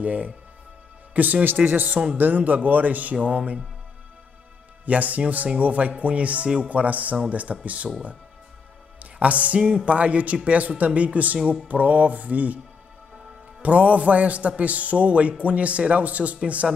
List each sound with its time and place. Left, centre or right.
0.0 s speech: right
1.8 s speech: right
2.1 s speech: right
4.8 s speech: right
9.0 s music: right
9.8 s speech: right
13.6 s speech: right
16.6 s speech: centre